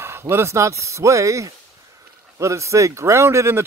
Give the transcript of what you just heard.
Let us not sway. Let it stay grounded in the